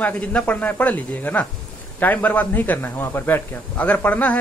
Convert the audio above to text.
आके जितना पढ़ना है पढ़ लीजिएगा ना, टाइम बर्बाद नहीं करना है वहाँ पर बैठ के। आपको अगर पढ़ना है।